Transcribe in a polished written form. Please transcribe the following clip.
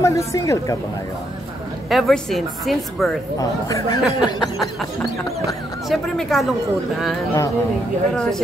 Malu, single ka ba ngayon? Ever since birth. Siyempre may kalungkutan. Pero